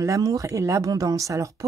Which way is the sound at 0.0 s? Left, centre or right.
Right.